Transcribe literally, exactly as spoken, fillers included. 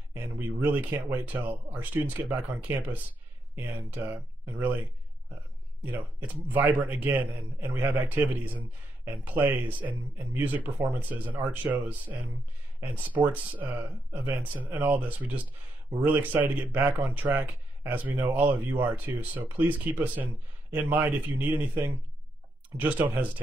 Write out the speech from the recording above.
And we really can't wait till our students get back on campus and, uh, and really, uh, you know, it's vibrant again, and, and we have activities and, and plays and, and music performances and art shows and, and sports, uh, events and, and all this. We just, we're really excited to get back on track, as we know all of you are too. So please keep us in, in mind if you need anything. Just don't hesitate.